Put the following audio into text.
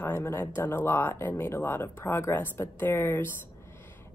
Time and I've done a lot and made a lot of progress, but there's